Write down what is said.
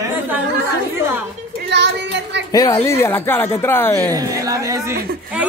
Mira Lidia la cara que trae.